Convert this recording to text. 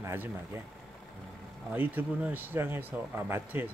마지막에 이 두부는 시장에서, 마트에서.